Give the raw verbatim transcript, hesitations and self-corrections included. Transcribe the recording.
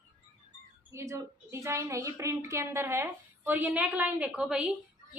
ये जो डिजाइन है ये प्रिंट के अंदर है। और ये नेक लाइन देखो भाई।